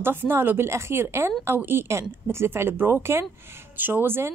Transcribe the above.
ضفنا له بالأخير n أو en، مثل فعل broken، chosen.